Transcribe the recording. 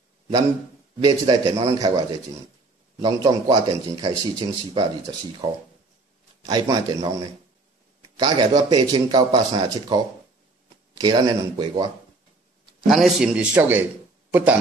咱买这台电风，咱开偌济钱？拢总挂电钱开4424块，啊，一般的电风呢，加起来拄8937块，加咱的两倍外。按呢是毋是俗的？不但。